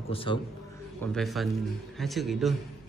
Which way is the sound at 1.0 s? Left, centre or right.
Centre.